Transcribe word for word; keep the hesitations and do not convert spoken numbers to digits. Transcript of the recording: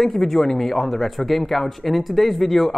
Thank you for joining me on the Retro Game Couch, and in today's video I